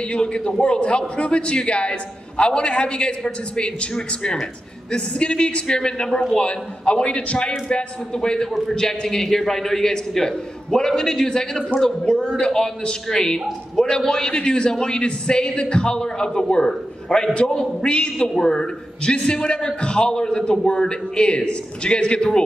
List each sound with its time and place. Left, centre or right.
0.1 s a man's voice: left